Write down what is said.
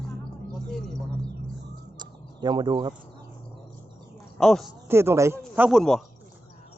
เดี๋ยวมาดูครับ เอาเทตรงไหนทางพุ่นบ่?